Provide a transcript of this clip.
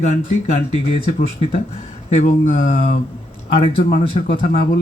গানটি গেয়েছে প্রস্মিতা এবং আরেকজন মানুষের কথা না বললে।